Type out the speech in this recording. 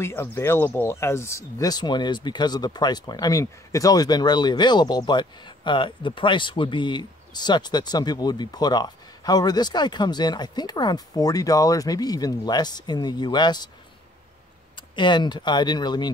Available as this one is because of the price point. I mean, it's always been readily available, but the price would be such that some people would be put off. However, this guy comes in, I think around $40, maybe even less in the US. And I didn't really mean